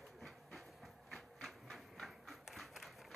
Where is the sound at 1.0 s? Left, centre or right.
Centre.